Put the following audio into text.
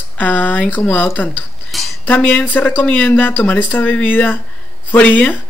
Ha incomodado tanto. También se recomienda tomar esta bebida fría.